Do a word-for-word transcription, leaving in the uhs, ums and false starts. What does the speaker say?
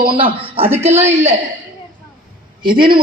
அதுக்கெல்லாம் இல்லை. ஏதேனும்.